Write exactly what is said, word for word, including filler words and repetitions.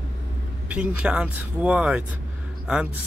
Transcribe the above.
Pink and white, and.